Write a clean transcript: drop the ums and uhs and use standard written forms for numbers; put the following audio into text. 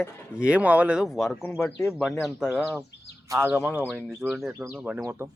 ఏం అవ్వలేదు, వర్క్ను బట్టి బండి అంతగా ఆగమంగమైంది. చూడండి ఎట్లా ఉందో బండి మొత్తం.